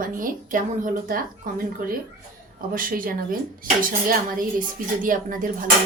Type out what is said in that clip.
বানিয়ে কেমন হলো তা কমেন্ট করে অবশ্যই জানাবেন। সেই সঙ্গে আমার এই রেসিপি যদি আপনাদের ভালো